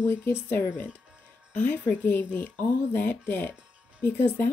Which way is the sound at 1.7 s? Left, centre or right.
Left.